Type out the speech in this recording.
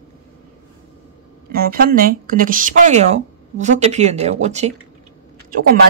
폈네. 근데 이렇게 시뻘개요. 무섭게 피는데요, 꽃이. 조금 많이.